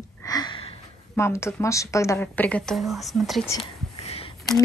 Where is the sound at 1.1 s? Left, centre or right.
Centre.